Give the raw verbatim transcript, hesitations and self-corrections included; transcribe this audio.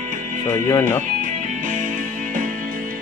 So, yun, no?